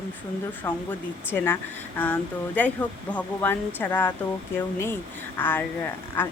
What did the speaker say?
সুন্দর সঙ্গ দিচ্ছে না। তো যাই হোক, ভগবান ছাড়া তো কেউ নেই। আর।